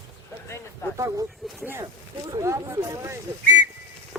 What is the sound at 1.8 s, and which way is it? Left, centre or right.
Speech, right.